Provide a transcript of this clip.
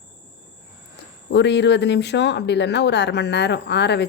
ஒரு 20 நிமிஷம் அப்படி இல்லைன்னா ஒரு அரை மணி நேரம் ஆற.